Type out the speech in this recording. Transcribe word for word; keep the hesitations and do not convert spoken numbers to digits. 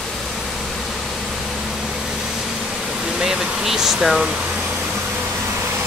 We may have a keystone.